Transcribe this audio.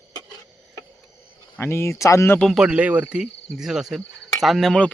आणि चांदणं पण पडलंय वरती, दिसत असेल चांदण्यामुळं.